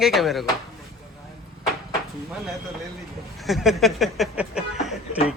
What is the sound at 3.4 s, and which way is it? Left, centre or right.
Speech, centre.